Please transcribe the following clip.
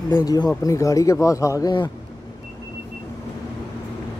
नहीं जी, हम अपनी गाड़ी के पास आ गए हैं।